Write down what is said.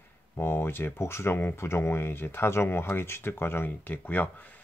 뭐 이제 복수 전공, 부전공의 이제 타전공 학위 취득 과정이 있겠고요.